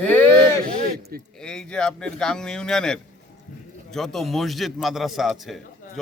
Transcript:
এই যে আপনার গাংনী ইউনিয়নের যত মসজিদ মাদ্রাসা আছে,